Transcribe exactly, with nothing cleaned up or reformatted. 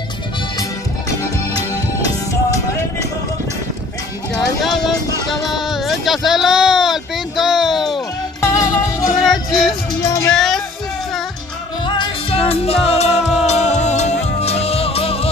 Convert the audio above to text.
Ya, ya, ya, ya, échaselo al pinto. Ya ves, andaba.